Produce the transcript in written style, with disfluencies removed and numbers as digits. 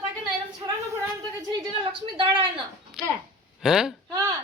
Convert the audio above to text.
থাকে না, এরকম ছড়ানো ফড়ানো থাকে, সেই জায়গায় লক্ষ্মী দাঁড়ায় না। হ্যাঁ। হ্যাঁ।